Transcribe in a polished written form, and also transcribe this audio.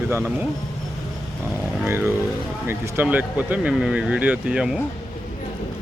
విధానము. మీకు ఇష్టం లేకపోతే మేము మీ వీడియో తీయము.